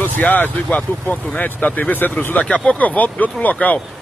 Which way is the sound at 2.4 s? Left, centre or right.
Left.